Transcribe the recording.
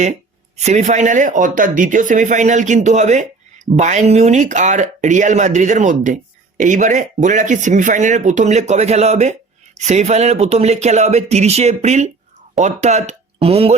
সেমিফাইনালে, অর্থাৎ দ্বিতীয় সেমিফাইনাল কিন্তু হবে বায়ার্ন মিউনিক আর রিয়াল মাদ্রিদের মধ্যে। এইবারে বলে রাখি, সেমিফাইনালের প্রথম লেগ কবে খেলা হবে? সেমিফাইনালের প্রথম লেগ খেলা হবে 30শে এপ্রিল, অর্থাৎ মঙ্গল।